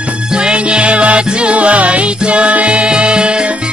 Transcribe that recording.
Kwenye watu waitoe.